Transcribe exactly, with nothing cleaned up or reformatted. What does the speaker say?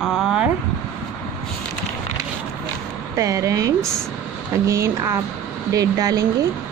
Are parents, again आप date डालेंगे।